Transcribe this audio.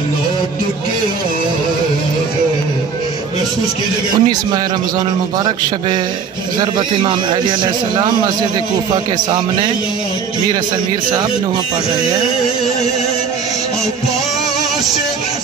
लौट के आया है। महसूस कीजिएगा। 19 माह रमज़ान मुबारक शब ज़रबत इमाम अली अलैहिस्सलाम मस्जिद कूफा के सामने मीर हसन मीर साहब नोहा पढ़ रहे हैं। अब्बास।